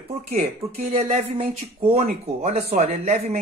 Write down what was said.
Por quê? Porque ele é levemente cônico. Olha só, ele é levemente